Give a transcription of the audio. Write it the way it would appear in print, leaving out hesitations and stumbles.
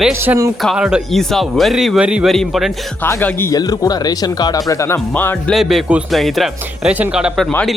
Ration card is a very very very important. ಹಾಗಾಗಿ ಎಲ್ಲರೂ ಕೂಡ ರೇಷನ್ ಕಾರ್ಡ್ ಅಪ್ಡೇಟನ್ನು ಮಾಡಲೇಬೇಕು ಸ್ನೇಹಿತರೆ. Ration card update ಮಾಡಿಲ್ಲ.